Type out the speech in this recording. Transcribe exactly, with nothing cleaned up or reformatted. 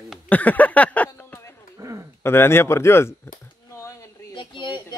Cuando la niña por Dios. No, en el río. De aquí, de